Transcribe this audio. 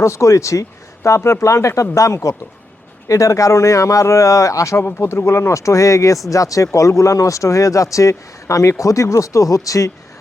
খরচ করেছি, তা আপনার প্লান্ট একটা দাম কত? এটার কারণে আমার আসবাবপত্রগুলো নষ্ট হয়ে যাচ্ছে, কলগুলো নষ্ট হয়ে যাচ্ছে, আমি ক্ষতিগ্রস্ত হচ্ছি।